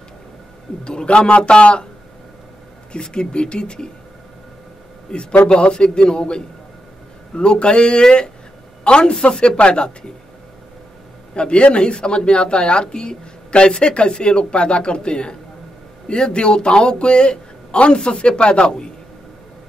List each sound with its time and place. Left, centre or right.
0.8 s a woman's voice: left
2.9 s speech: left
5.1 s speech: left
5.5 s a woman's voice: left
11.3 s a woman's voice: left